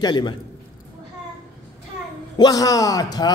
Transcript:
كلمة. وهاتان. وهاتان.